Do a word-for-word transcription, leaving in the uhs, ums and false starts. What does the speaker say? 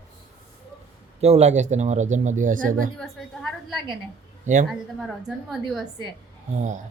કેવું લાગે છે તને મારો જન્મદિવસ છે તો? જન્મદિવસ હોય તો સારું જ લાગે ને. એમ? આજે તમારો જન્મદિવસ છે. હા.